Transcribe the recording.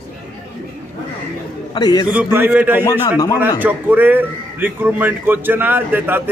আরে শুধু প্রাইভেটাইজেশন করার চক্করে রিক্রুটমেন্ট করছে না, যে তাতে।